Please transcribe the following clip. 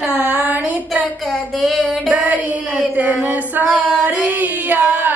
ठाणी तक दे डरी न तेन सारी।